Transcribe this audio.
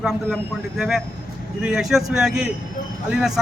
ಗ್ರಾಮದಲ್ಲಿ ಹಮ್ಮಿಕೊಂಡಿದ್ದೇವೆ. ಇದು ಯಶಸ್ವಿಯಾಗಿ ಅಲ್ಲಿನ.